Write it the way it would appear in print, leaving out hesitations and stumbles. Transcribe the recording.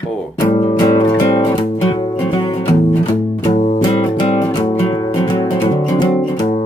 4.